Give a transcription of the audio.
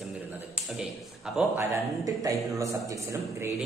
വരുന്നത്. ഓക്കെ, അപ്പോൾ ആ രണ്ട് ടൈപ്പിലുള്ള സബ്ജക്ട്സിലും ഗ്രേഡിംഗ്.